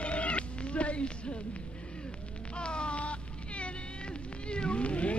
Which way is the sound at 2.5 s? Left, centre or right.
Left.